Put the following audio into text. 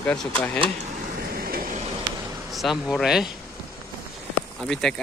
कर चुका है, शाम हो रहा है, अभी तक।